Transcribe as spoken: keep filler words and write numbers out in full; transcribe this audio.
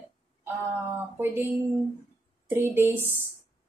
Uh, pwedeng three days.